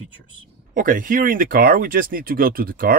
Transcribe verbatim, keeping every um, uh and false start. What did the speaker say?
Features. Okay, here in the car, we just need to go to the car.